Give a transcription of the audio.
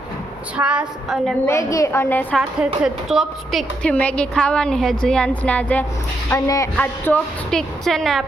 છાશ અને મેગી અને સાથે છે ચોપસ્ટિકથી મેગી ખાવાની છે જીયાંશને આજે. અને આ ચોપસ્ટિક છે ને.